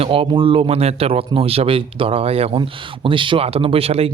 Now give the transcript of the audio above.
অমূল্য মানে একটা রত্ন হিসাবে ধরা হয় এখন। 1998 সালেই।